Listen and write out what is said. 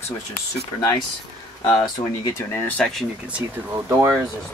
Which is super nice. So when you get to an intersection, you can see through the little doors. There's